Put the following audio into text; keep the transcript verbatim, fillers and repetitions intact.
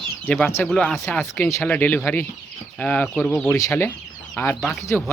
যে বাচ্চাগুলো আছে আজকে ইনশাল্লাহ ডেলিভারি করব বরিশালে। আর বাকি যে।